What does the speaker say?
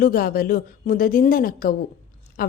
ಹುಲ್ಲುಗಾವಲು ಮುದದಿಂದ ನಕ್ಕವು.